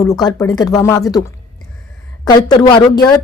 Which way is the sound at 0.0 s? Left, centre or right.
Centre.